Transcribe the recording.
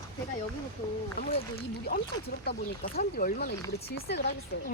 제가 여기서 또 아무래도 이 물이 엄청 더럽다 보니까 사람들이 얼마나 이 물에 질색을 하겠어요.